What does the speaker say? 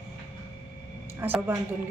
असं बांधून.